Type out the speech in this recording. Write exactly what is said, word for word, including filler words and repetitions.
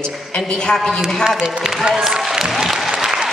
And be happy you have it, because.